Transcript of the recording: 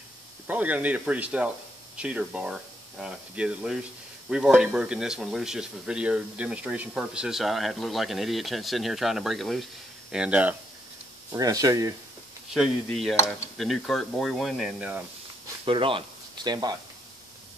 You're probably going to need a pretty stout cheater bar to get it loose. We've already broken this one loose just for video demonstration purposes, so I don't have to look like an idiot sitting here trying to break it loose. And we're going to show you the new Kartboy one and put it on. Stand by.